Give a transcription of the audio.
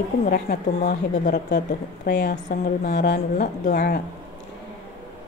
വറഹ്മത്തുള്ളാഹി വബറകാതുഹു. പ്രയാസങ്ങൾ മാറാനുള്ള ദുആ.